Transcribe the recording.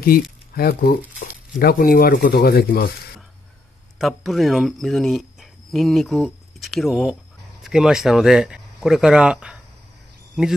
早く楽に割ることができます。たっぷりの水にニンニク1キロをつけましたので、これから水。